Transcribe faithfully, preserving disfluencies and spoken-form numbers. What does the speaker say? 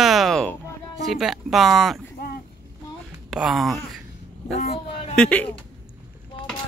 Oh. See, bonk. Bonk.